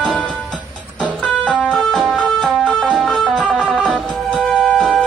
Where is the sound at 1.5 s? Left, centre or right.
Centre.